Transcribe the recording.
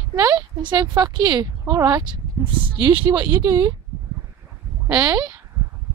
No? They say, fuck you. All right. It's usually what you do. Eh?